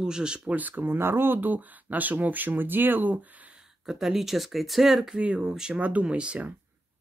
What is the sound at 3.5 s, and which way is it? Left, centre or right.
Speech, centre.